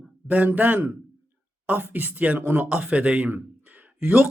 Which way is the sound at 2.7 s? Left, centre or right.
Right.